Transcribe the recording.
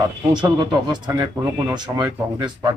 কৌশলগত অবস্থানে কোনো কোনো সময় কংগ্রেস পার্টি।